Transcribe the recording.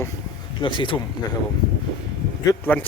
เลิก4 ทุ่มนะครับผม หยุดวัน